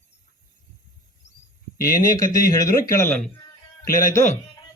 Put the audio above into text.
ಏನೇ ಕತೆ ಹೇಳಿದ್ರು ಕೇಳಲ್ಲ ನಾನು. ಕ್ಲಿಯರ್ ಆಯ್ತು?